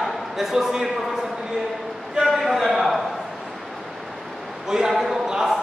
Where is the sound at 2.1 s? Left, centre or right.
Centre.